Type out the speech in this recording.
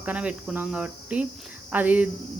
పక్కన పెట్టుకున్నాం కాబట్టి అది.